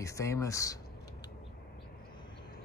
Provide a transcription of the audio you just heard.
Famous.